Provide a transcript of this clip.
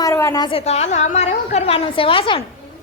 મારવાના છે. તો હાલો, અમારે શું કરવાનું છે? વાસણ.